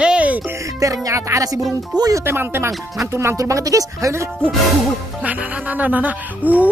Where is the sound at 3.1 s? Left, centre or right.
Right.